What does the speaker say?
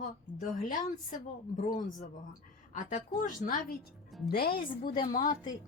До глянцево-бронзового, а також навіть десь буде мати.